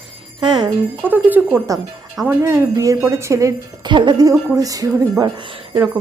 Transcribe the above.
হ্যাঁ, কত কিছু করতাম। আমার না বিয়ের পরে ছেলের খেলনা দিয়েও করেছি অনেকবার এরকম।